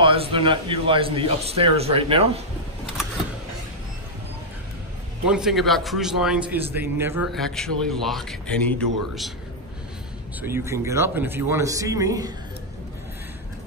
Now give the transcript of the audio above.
They're not utilizing the upstairs right now. One thing about cruise lines is they never actually lock any doors. So you can get up, and if you want to see me,